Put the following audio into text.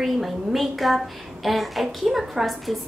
My makeup, and I came across this